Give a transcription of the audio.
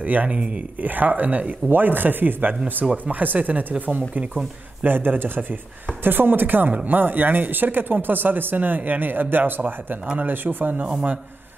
يعني ايحاء انه وايد خفيف بعد بنفس الوقت، ما حسيت ان التليفون ممكن يكون له درجه خفيف. تليفون متكامل، ما يعني شركة OnePlus هذه السنة يعني ابدعوا صراحة. أنا اللي اشوفه انه هم.